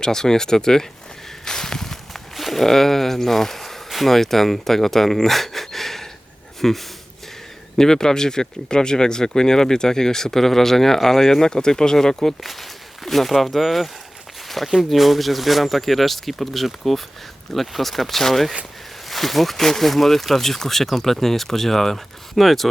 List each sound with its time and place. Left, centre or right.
0.0 s speech: centre
1.5 s walk: centre
6.6 s speech: centre
12.4 s speech: centre
14.4 s a sound: centre
14.8 s speech: centre